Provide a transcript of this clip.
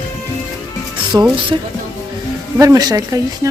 Соуси. Вермишелька їхня.